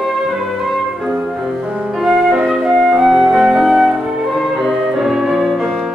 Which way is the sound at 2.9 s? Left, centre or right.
Centre.